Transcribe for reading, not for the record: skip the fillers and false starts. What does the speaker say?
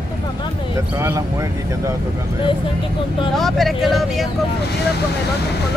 De todas las mujeres que andaba tocando. Me decían que con todas No, pero es que lo habían confundido con el otro color.